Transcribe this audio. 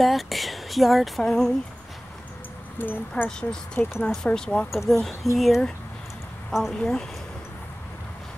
Backyard finally. Me and Precious taking our first walk of the year out here.